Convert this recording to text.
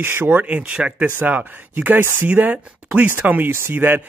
Short, and check this out. You guys see that? Please tell me you see that.